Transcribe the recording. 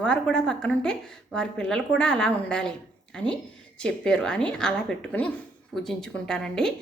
వారు కూడా పక్కనుంటే వారి పిల్లలు కూడా అలా ఉండాలి అని చెప్పారు అని అలా పెట్టుకుని పూజించుకుంటానండి.